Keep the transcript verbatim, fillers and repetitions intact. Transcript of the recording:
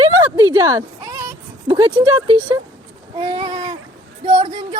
Mi atlayacaksın? Evet. Bu kaçıncı atlayışın? Ee, dördüncü.